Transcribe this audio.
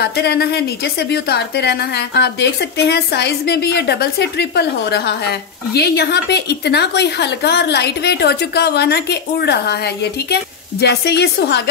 आते रहना है, नीचे से भी उतारते रहना है। आप देख सकते हैं साइज में भी ये डबल से ट्रिपल हो रहा है। ये यहाँ पे इतना कोई हल्का और लाइट वेट हो चुका हुआ ना कि उड़ रहा है ये, ठीक है। जैसे ये सुहागा।